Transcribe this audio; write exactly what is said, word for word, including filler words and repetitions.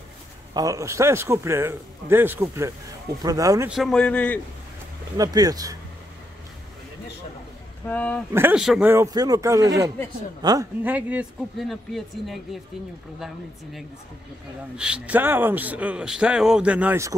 A šta je skuplje? Gde je skuplje? U prodavnicama ili na pijaci? Pa, Mešano je, fino kaže žena. A? Negdje je skuplje na pijaci, negdje je jeftinije u prodavnici, negdje je skuplje u prodavnici. Šta vam, šta je ovde najskuplje?